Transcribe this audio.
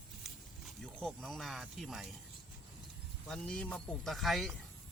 อยู่โคกหนองนาที่ใหม่ วันนี้มาปลูกตะไคร้